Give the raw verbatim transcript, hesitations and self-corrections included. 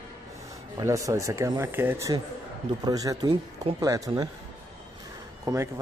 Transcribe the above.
Olha só, isso aqui é a maquete do projeto incompleto, né? Como é que vai?